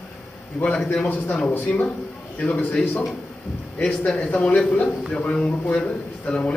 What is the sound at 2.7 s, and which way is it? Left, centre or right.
A man's voice, centre.